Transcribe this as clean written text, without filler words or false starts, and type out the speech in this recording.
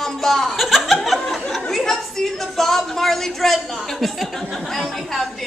Bob. We have seen the Bob Marley dreadlocks, and we have